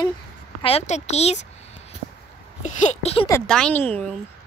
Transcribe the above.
I left the keys in the dining room.